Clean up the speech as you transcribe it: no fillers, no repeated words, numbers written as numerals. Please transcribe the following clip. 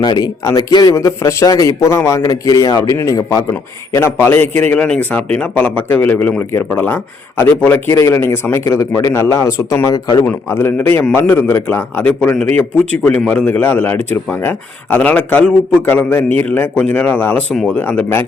முன்னாடி அந்த கீரை வந்து ஃப்ரெஷ்ஷாக இப்போ தான் வாங்கின கீரையா அப்படின்னு நீங்கள் பார்க்கணும். ஏன்னா பழைய கீரைகளை நீங்கள் சாப்பிட்டீங்கன்னா பல பக்க விளைவுகள் உங்களுக்கு ஏற்படலாம். அதே போல் கீரைகளை நீங்கள் சமைக்கிறதுக்கு முன்னாடி நல்லா அதை சுத்தமாக கழுவணும். அதில் நிறைய மண் இருந்திருக்கலாம். அதே போல் நிறைய பூச்சிக்கொல்லி மருந்துகளை அதில் அடிச்சிருப்பாங்க. அதனால் கல் உப்பு கலந்த நீரில் கொஞ்ச நேரம் அதை அலசும் போது அந்த